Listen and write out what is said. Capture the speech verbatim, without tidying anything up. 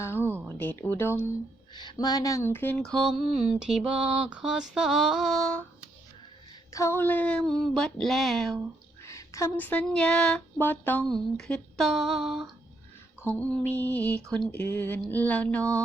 เดชอุดม มานั่งคืนคมที่ บขส เขาลืมเบิดแล้ว คำสัญญาบ่ต้องคิดต่อ คงมีคนอื่นแล้วน้อ